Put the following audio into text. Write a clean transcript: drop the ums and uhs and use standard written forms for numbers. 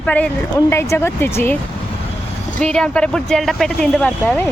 ಪರೆ ಉಂಡ ಇಜ್ಜ ಗೊತ್ತಿಜ್ಜಿ. ವೀಡಿಯೋ ಪರೆ ಬುಡ್ಜೆಲ್ಡ ಪೆಟ್ಟು ತಿಂದು ಬರ್ತವೆ.